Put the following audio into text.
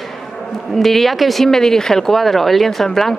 Diría que sí me dirige el cuadro, el lienzo en blanco.